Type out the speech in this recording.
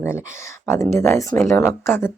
അപ്പോൾ അതിന്റേതായ സ്മെല്ലുകളൊക്കെ അകത്ത്.